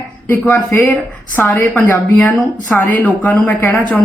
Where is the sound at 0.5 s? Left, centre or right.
Left.